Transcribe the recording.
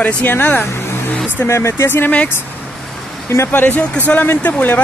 Aparecía nada. Me metí a Cinemex y me apareció que solamente Boulevard.